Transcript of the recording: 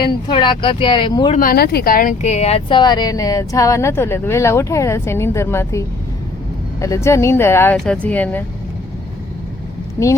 થોડાક અત્યારે મૂડમાં નથી, કારણ કે આજ સવારે એને જવા નતો એટલે વહેલા ઉઠાડ્યા છે નીંદરમાંથી. એટલે જો નીંદર આવે છે હજી એને.